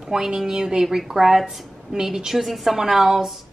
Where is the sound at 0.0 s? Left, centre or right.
Centre.